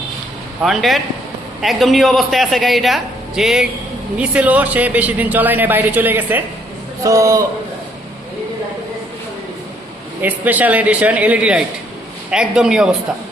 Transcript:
100 একদম নিউ অবস্থায় আছে গাড়িটা। যে নিছিল সে বেশি দিন চলায় নাই, বাইরে চলে গেছে। So special edition LED light, একদম নিউ অবস্থা।